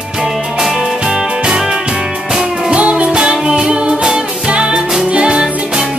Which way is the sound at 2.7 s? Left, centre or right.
Right.